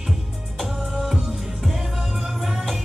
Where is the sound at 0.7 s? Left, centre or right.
Centre.